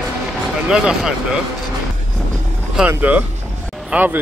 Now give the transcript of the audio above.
Another Honda. Honda.